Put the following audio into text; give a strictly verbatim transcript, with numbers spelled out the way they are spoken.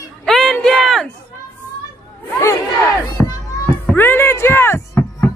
Indians! Indians! Religious!